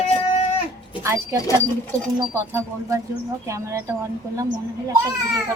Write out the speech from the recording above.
আজকে একটা গুরুত্বপূর্ণ কথা বলবার জন্য ক্যামেরাটা অন করলাম, মনে হলো একটা ভিডিও।